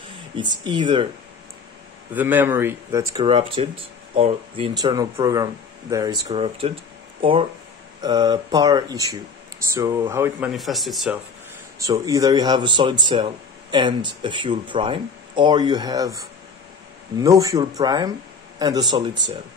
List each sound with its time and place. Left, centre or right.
0.7 s speech: centre
2.1 s speech: centre
11.8 s speech: centre